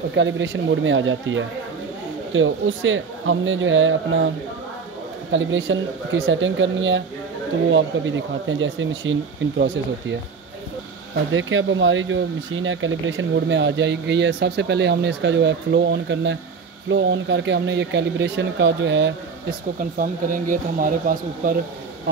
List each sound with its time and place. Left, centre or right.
0.1 s speech: right
5.3 s speech: right
11.3 s speech: right
19.8 s speech: right
22.1 s speech: right